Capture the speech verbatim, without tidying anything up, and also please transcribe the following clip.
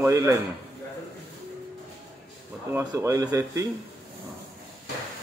Wireline tu. Lepas tu masuk wireless setting.